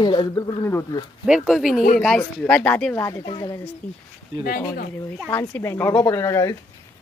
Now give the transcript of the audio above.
बिल्कुल भी नहीं रोती है, बिल्कुल भी नहीं है गाइस, पर दादी बता देते जबरदस्ती। और ये देखो तानसी बहन काको पकड़ेगा गाइस।